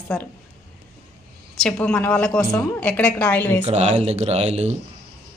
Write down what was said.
చెప్పు మన వాళ్ళ కోసం, ఎక్కడెక్కడ ఆయిల్ వేసుకోవాలి? ఇక్కడ ఆయిల్ దగ్గర ఆయిల్.